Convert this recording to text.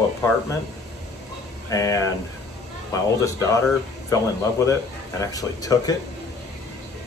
Apartment, and my oldest daughter fell in love with it and actually took it.